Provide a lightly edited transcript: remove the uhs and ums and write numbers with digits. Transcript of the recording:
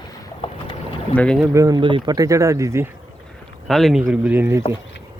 બાકી જો બેહન બધી પટે ચડાવી દીધી, હાલી નીકળી બધી રીતે.